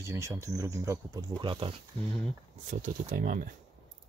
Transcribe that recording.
W 92 roku, po 2 latach. Co to tutaj mamy?